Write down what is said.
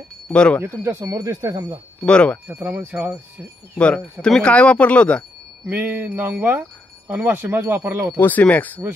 बरोबर. हे तुमच्या समोर दिसतंय समजा. बरोबर. क्षेत्रामध्ये. बरं, तुम्ही काय वापरलं होतं? मी नांगवा आणि वाशिमाच वापरला होता. OC max.